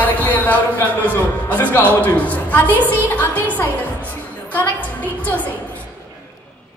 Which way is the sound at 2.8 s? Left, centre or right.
Left.